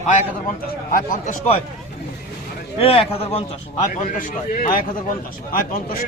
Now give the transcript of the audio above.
আয় 1050, আয় 50 কয়, এ 1050, আয় 50 কয়, আয় 1050, আয় 50।